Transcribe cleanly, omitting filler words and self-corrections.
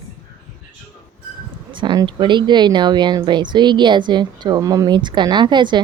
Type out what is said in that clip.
સાંજ પડી ગઈ ને અવ્યાનભાઈ સૂઈ ગયા છે. જો મમ્મી હિંચકા નાખે છે.